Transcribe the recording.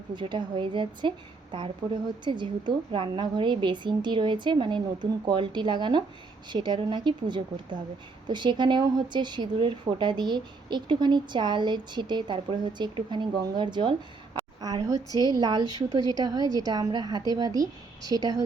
পুজোটা হয়ে যাচ্ছে। তারপরে হচ্ছে যেহেতু রান্নাঘরে বেসিনটি রয়েছে, মানে নতুন কলটি লাগানো, সেটারও নাকি পুজো করতে হবে। তো সেখানেও হচ্ছে সিঁদুরের ফোঁটা দিয়ে একটুখানি চালের ছিটে, তারপরে হচ্ছে একটুখানি গঙ্গার জল, আর হচ্ছে লাল সুতো যেটা হয়, যেটা আমরা হাতে বাঁধি, সেটা।